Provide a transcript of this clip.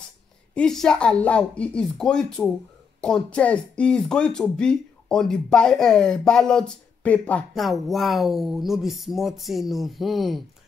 Inshallah, he is going to contest. He is going to be on the ballot paper. Now, wow, no be small thing. No.